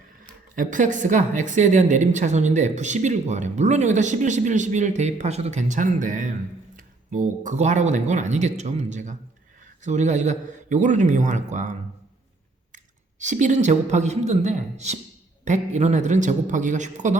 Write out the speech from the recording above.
fx가 x에 대한 내림차순인데 f11을 구하래. 물론 여기다 11, 11, 11 대입하셔도 괜찮은데 뭐 그거 하라고 낸 건 아니겠죠, 문제가. 그래서 우리가 이거 요거를 좀 이용할 거야. 11은 제곱하기 힘든데 10, 100 이런 애들은 제곱하기가 쉽거든.